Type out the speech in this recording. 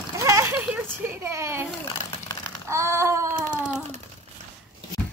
Hey, you cheated. Oh.